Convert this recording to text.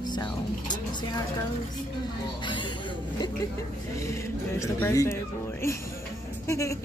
So we'll see how it goes. There's the birthday boy.